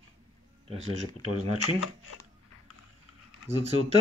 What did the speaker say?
Той изглежда по този начин. За целта